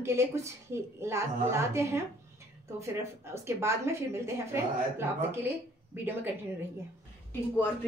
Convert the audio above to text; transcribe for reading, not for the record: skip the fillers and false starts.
के लिए कुछ लाते हैं, तो फिर उसके बाद में फिर मिलते हैं फ्रेंड। आप तक के लिए वीडियो में कंटिन्यू रहिए। टिंकू और।